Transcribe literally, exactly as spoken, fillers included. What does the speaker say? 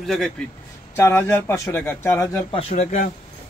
জায়গায় ফিট। চার হাজার পাঁচশো টাকা, চার হাজার পাঁচশো টাকা।